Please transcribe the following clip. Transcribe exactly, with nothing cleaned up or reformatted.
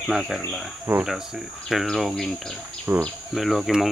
කරලා ඊට පස්සේ ලෙඩ රෝගීන්ට මේ ලෝකෙ.